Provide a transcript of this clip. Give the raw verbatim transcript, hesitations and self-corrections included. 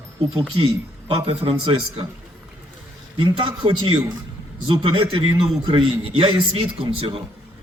Упокій папи Франциска. Він так хотів зупинити війну в Україні. Я є свідком цього.